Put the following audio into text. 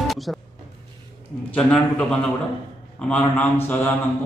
चंद्रायनगुट्टा बंडलागूड़ा। हमारा नाम सदानंद।